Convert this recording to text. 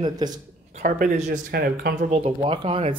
That this carpet is just kind of comfortable to walk on.